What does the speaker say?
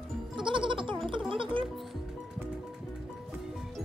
దగ్గర దగ్గరగా పెట్టు, ఎందుకంత దూరం పెడుతున్నావు?